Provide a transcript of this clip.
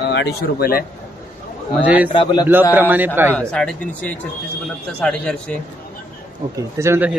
250 रुपयाला आहे. म्हणजे 18 बल्बचा बल्ब प्रमाणे price आहे. 350, 36 बल्बचा 450. ओके, त्याच्यानंतर हे.